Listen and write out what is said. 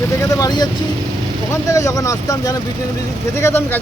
খেতে খেতে বাড়ি যাচ্ছি। ওখান থেকে যখন আসতাম যেন ব্রিটানিয়া বিস্কুট খেতে খেতে আমি।